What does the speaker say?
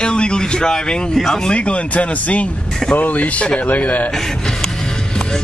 Illegally driving. I'm legal in Tennessee. Holy shit, look at that.